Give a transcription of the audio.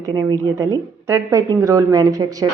ಇವತ್ತಿನ ವಿಡಿಯೋದಲ್ಲಿ thread piping roll manufacture.